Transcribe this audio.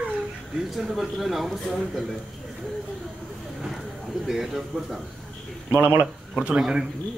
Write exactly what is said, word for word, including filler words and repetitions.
ടീച്ചറിന്റെ birthday November seventh അല്ലേ? അത് date of birth ആണ്. മോളെ മോളെ കുറച്ചുകൂടെ കയറി.